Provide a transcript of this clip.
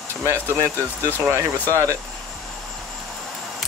To match the length as this one right here beside it.